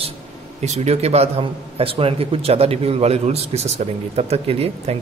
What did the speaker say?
इस वीडियो के बाद हम एक्सपोनेंट के कुछ ज़्यादा डिफिकल्ट वाले रूल्स डिस्कस करेंगे। तब तक के लिए thank.